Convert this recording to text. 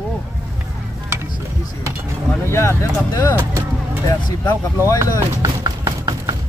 พิเศษพิเศษขออนุญาตเด้อครับเด้อ80เท่ากับ100เลย